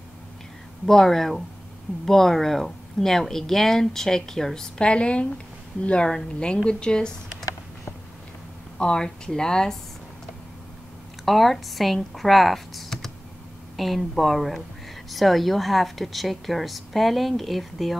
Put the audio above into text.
Borrow, borrow. Now again, check your spelling, learn languages, art class, arts and crafts, and borrow. So you have to check your spelling if they